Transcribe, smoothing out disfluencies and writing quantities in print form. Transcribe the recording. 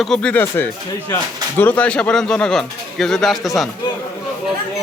খুব দিতেছে, দ্রুত এসে পড়েন জনগণ, কেউ যদি আসতে চান।